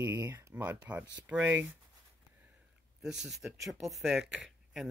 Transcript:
The ModPodge spray. This is the triple thick, and